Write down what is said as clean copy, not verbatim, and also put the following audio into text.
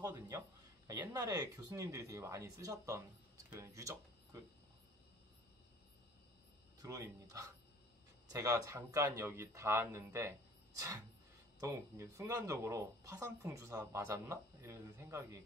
하거든요. 그러니까 옛날에 교수님들이 되게 많이 쓰셨던 그 유적 그 드론입니다. 제가 잠깐 여기 닿았는데 너무 웃긴 게 순간적으로 파상풍 주사 맞았나? 이런 생각이.